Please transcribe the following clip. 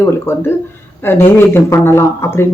கடவுளுக்கு வந்து நெய்வேத்தியம் பண்ணலாம் அப்படின்னு.